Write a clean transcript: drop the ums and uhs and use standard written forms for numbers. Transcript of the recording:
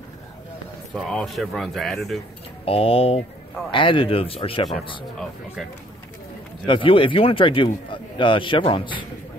So all chevrons are additive? All additives are chevrons. Oh, okay. If you want to try to do chevrons,